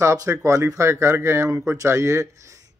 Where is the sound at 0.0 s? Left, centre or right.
Right.